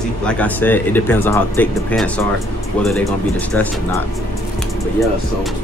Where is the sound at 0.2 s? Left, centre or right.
Centre.